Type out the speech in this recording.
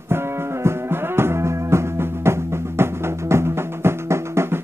(no speech)